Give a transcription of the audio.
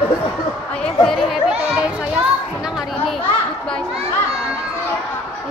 I am very happy today. Saya senang hari ini. Goodbye.